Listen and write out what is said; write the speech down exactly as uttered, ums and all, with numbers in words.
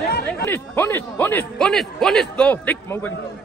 उन्नीस उन्नीस उन्नीस उन्नीस उन्नीस दो लिख।